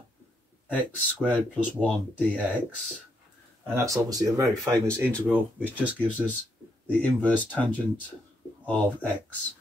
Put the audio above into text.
x squared plus 1 dx. And that's obviously a very famous integral, which just gives us the inverse tangent of x.